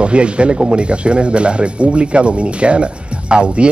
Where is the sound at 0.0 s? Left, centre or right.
Right.